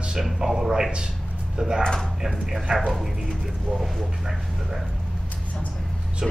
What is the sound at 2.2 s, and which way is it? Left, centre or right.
Speech, centre.